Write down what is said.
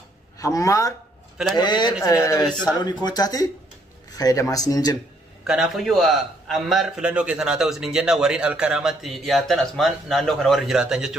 Hammaar Filannoo keessan isin haa ta'u jechuudha. Saloonii koochaati fayyadamaa isiniin jenna. Kanaafuyyuu Ammaar filannoo keessan haa ta'u isiniin jenna, warreen Alkaraamatti dhiyaatan asumaan naannoo kana warri jiraatan jechuudha.